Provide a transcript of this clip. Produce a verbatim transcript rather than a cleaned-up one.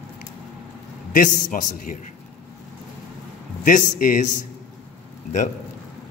This muscle here. This is the